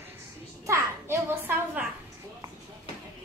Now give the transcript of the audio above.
Tá, eu vou salvar.